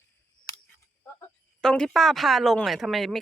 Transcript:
ตรงที่ป้าพาลงอ่ะทำไมไม่